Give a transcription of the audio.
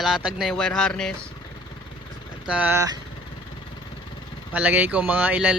Latag na yung wire harness. At palagay ko mga ilan